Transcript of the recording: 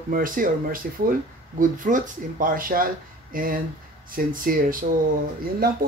Mercy or merciful, good fruits, impartial, and sincere. So, yun lang po.